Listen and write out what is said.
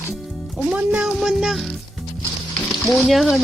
어머나 어머나. 뭐냐.